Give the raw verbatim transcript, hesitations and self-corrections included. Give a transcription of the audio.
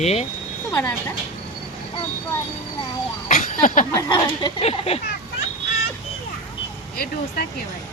એ શું બનાવે બેટા? એ ઢોસા કહેવાય.